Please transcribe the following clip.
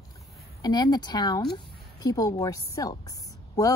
And in the town, people wore silks.